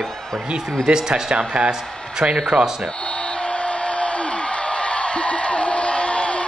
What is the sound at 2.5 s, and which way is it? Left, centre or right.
Speech, right.